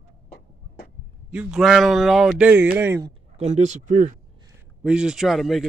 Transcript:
You grind on it all day, it ain't gonna disappear. We just try to make it.